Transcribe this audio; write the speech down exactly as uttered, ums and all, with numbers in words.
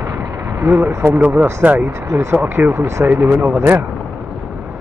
Really like formed over their side, and he sort of came from the side and he went over there.